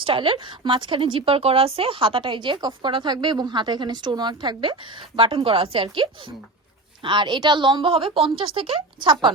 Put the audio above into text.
স্টাইলের, মাঝখানে জিপার করা আছে, হাতাটা এই যে কফ করা থাকবে এবং হাতে এখানে স্টোন ওয়ার্ক থাকবে, বাটন করা আছে আর কি। আর এটা লম্বা হবে 50 থেকে 56।